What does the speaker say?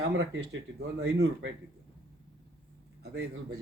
ಕ್ಯಾಮ್ರಾಕ್ಕೆ ಎಷ್ಟು ಇಟ್ಟಿದ್ದು? ಒಂದು 500 ರೂಪಾಯಿ ಇಟ್ಟಿದ್ದು. ಅದೇ ಇದ್ರಲ್ಲಿ ಬಜೆಟ್.